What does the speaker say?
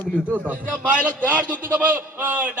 लागली होती हो दादा. त्याच्या मायला दाढ दुखते तर मग.